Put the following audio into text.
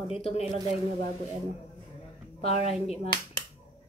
Dito na ilagay nyo bago ano. Para hindi ma.